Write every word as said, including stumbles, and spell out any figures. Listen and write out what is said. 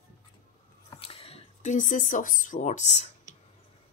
Princess of Swords.